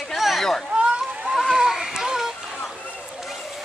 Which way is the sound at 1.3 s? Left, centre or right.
Centre.